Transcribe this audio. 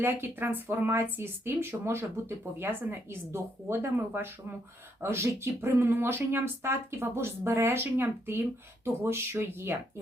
Всілякі трансформації з тим, що може бути пов'язано із доходами у вашому житті, примноженням статків або ж збереженням тим того, що є.